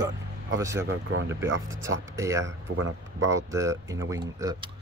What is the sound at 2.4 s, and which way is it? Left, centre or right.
Speech, right.